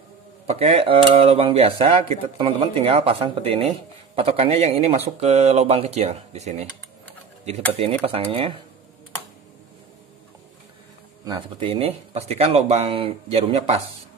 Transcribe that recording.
Pakai lubang biasa, kita teman-teman tinggal pasang seperti ini. Patokannya yang ini masuk ke lubang kecil di sini. Jadi seperti ini pasangnya. Nah, seperti ini, pastikan lubang jarumnya pas.